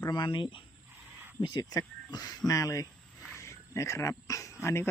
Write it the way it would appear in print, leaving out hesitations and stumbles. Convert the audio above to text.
ประมาณนี้ ไม่เสร็จสัก นาเลย นะครับ อันนี้ก็